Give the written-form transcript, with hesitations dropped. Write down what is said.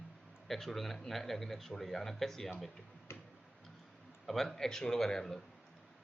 Extrude ഇങ്ങനെ ഇങ്ങനെ extrude ചെയ്യുക, അങ്ങനെയൊക്കെ ചെയ്യാൻ പറ്റും. അപ്പം എക്സ്ട്രൂഡ് പറയാനുള്ളത്.